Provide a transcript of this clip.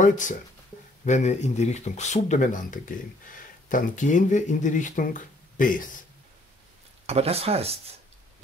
Kreuze, wenn wir in die Richtung Subdominante gehen, dann gehen wir in die Richtung Bs. Aber das heißt,